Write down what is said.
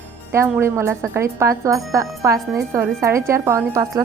त्यामुळे मला सकाळी 5 वाजता, 5 नाही, सॉरी, 4:30, 4:45ला.